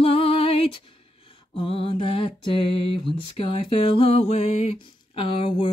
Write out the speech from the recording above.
Light. On that day when the sky fell away, our world.